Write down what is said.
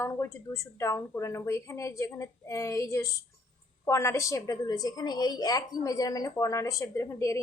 করেছি 2 সুত ডাউন করে নেবো। এখানে যেখানে এই যে কর্নারের শেপটা তুলেছি, এখানে এই একই মেজারমেন্টে কর্নারের শেপ এখানে 1.5।